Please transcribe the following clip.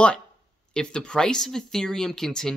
But if the price of Ethereum continues